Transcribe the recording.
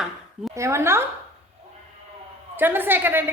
ఏమన్నావు? చంద్రశేఖర్ రెడ్డి.